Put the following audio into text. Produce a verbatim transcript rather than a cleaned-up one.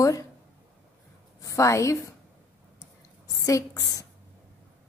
Five, six.